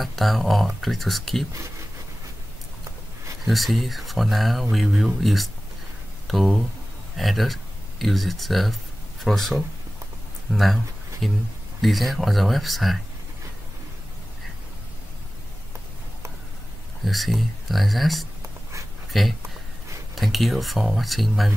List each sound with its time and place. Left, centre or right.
0.0 s speech: centre
3.4 s speech: centre
17.0 s speech: centre
18.4 s writing: right
19.1 s speech: centre